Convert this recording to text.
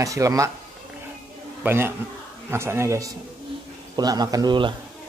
Nasi lemak banyak masaknya guys. Aku nak makan dulu lah.